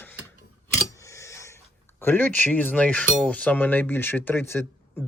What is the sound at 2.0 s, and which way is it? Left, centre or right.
Speech, left.